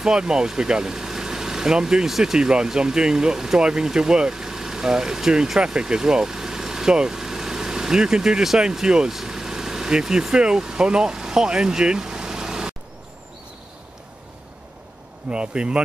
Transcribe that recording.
5 miles per gallon. And I'm doing city runs, I'm doing driving to work during traffic as well. So you can do the same to yours. If you feel hot engine. Well, I've been running.